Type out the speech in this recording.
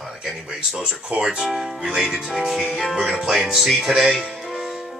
Anyways, those are chords related to the key, and we're going to play in C today.